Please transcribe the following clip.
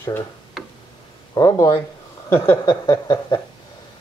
Sure. Oh boy.